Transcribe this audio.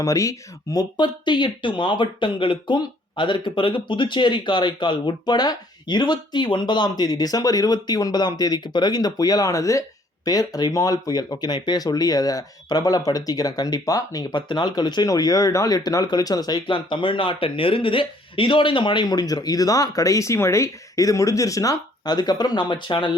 மாதிரி 38 மாவட்டங்களுக்கும் அதற்கு பிறகு புதுச்சேரி, காரைக்கால் உட்பட 29ஆம் தேதி, டிசம்பர் 29ஆம் தேதிக்கு பிறகு இந்த புயலானது பேர் ரிமால் புயல். ஓகே, நான் இப்பயே சொல்லி அதை பிரபலப்படுத்திக்கிறேன். கண்டிப்பா நீங்க 10 நாள் கழிச்சு, இன்னும் ஒரு 7 நாள் 8 நாள் கழிச்சு அந்த சைக்ளான் தமிழ்நாட்டை நெருங்குது. இதோட இந்த மழை முடிஞ்சிடும். இதுதான் கடைசி மழை. இது முடிஞ்சிருச்சுன்னா அதுக்கப்புறம் நம்ம சேனல்ல.